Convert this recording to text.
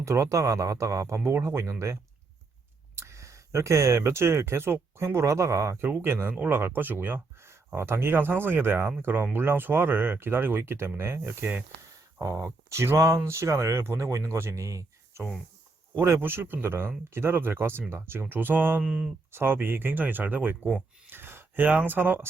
들어왔다가 나갔다가 반복을 하고 있는데, 이렇게 며칠 계속 횡보를 하다가 결국에는 올라갈 것이고요. 단기간 상승에 대한 그런 물량 소화를 기다리고 있기 때문에 이렇게 지루한 시간을 보내고 있는 것이니 좀 오래 보실 분들은 기다려도 될 것 같습니다. 지금 조선 사업이 굉장히 잘 되고 있고 해양 산업